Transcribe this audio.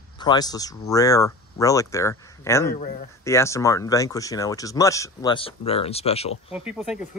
Priceless, rare relic there. And rare. The Aston Martin Vanquish, you know, which is much less rare and special. When people think of